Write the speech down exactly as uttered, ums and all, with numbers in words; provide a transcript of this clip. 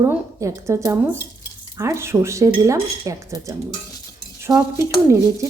এক চা চামচ আর সর্ষে দিলাম এক চা চামচ। সব কিছু নেড়েচে।